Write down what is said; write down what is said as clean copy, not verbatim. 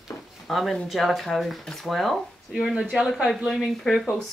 I'm in Jellico as well. So you're in the Jellico Blooming Purple.